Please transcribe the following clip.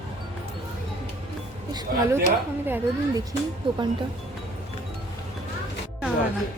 বেশ ভালো তো, আমি তো এতদিন দেখিনি দোকানটা। না না।